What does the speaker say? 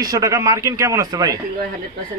টাকা। মার্কিন কেমন আছে ভাই? 100%।